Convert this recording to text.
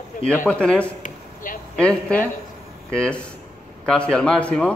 Y después tenés este, que es casi al máximo.